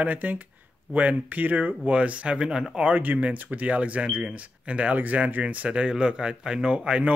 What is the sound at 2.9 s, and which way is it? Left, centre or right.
Speech, right.